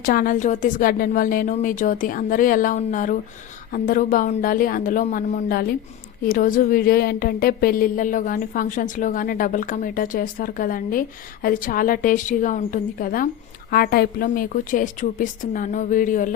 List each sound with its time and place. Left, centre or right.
0.0 s a woman's voice: left